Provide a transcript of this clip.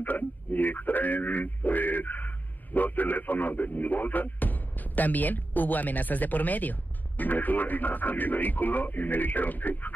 Y extraen pues dos teléfonos de mis bolsas. También hubo amenazas de por medio. Y me suben a mi vehículo y me dijeron que